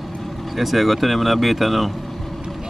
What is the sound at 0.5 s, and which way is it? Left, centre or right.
Speech, centre.